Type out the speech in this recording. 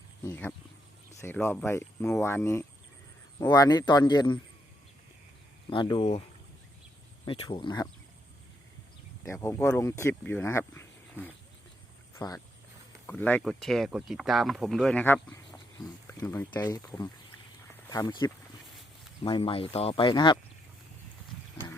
นี่ครับ ใส่รอบไว้เมื่อวานนี้ เมื่อวานนี้ตอนเย็น มาดูไม่ถูกนะครับ แต่ผมก็ลงคลิปอยู่นะครับ ฝากกดไลค์กดแชร์กดติดตามผมด้วยนะครับ เป็นกำลังใจให้ผมทำคลิปใหม่ๆต่อไปนะครับ